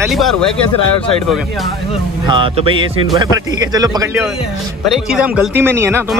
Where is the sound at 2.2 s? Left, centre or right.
Right.